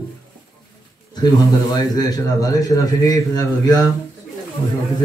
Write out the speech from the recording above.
צריכים בחנוכת הבית, זה שלב א', שלב שני, פרייה ורבייה. כמו שאמרתי.